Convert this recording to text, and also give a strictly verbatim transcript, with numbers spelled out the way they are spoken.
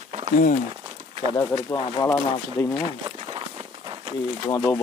हम्म। ज़्यादा कर तो आप वाला नाच देने ये दो।